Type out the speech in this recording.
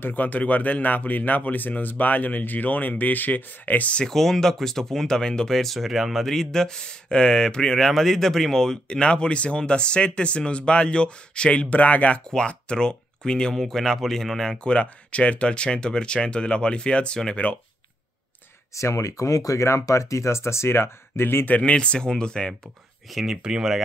Per quanto riguarda il Napoli se non sbaglio nel girone invece è secondo a questo punto, avendo perso il Real Madrid. Real Madrid primo, Napoli secondo a 7, se non sbaglio c'è il Braga a 4, quindi comunque Napoli che non è ancora certo al 100% della qualificazione, però siamo lì. Comunque gran partita stasera dell'Inter nel secondo tempo, perché nel primo, ragazzi,